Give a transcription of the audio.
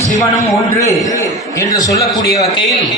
சிவனும் ஒன்று என்று சொல்லக்கூடிய வகையில்.